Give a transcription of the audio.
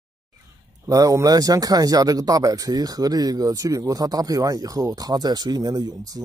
来，我们来先看一下这个大摆锤和这个曲柄钩，它搭配完以后，它在水里面的泳姿。